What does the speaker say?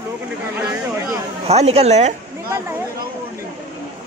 हाँ निकल रहे हैं।